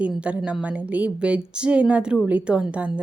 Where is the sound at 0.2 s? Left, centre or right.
Centre.